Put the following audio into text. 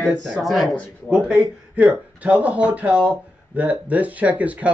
Get there. Exactly. We'll pay here. Tell the hotel that this check is coming.